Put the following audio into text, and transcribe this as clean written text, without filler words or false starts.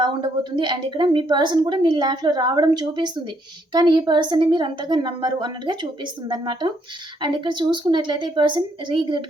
బాగుండబోతుంది. And ఇక్కడ మీ person కూడా మీ లైఫ్లో రావడం చూపిస్తుంది. కానీ ఈ పర్సన్ని మీరు అంతగా నమ్మరు అన్నట్టుగా చూపిస్తుంది అనమాట. అండ్ ఇక్కడ చూసుకున్నట్లయితే ఈ పర్సన్ రీగ్రెట్.